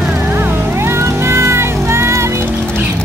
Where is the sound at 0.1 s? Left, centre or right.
Right.